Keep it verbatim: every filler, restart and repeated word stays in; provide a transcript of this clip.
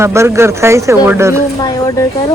Burger થાય છે order. My order કરો.